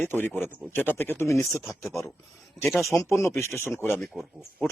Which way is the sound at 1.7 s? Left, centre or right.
Centre.